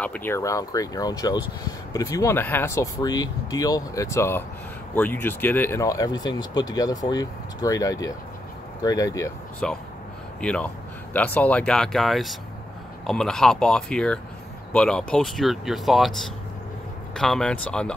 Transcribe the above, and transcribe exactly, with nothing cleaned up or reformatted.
Shopping year round, creating your own shows. But if you want a hassle-free deal, it's uh where you just get it and all everything's put together for you. It's a great idea. Great idea. So, you know, that's all I got, guys. I'm gonna hop off here, but uh, post your, your thoughts, comments on the